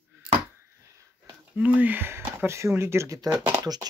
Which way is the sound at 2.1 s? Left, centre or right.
Right.